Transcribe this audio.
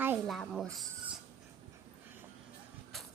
Hilamos.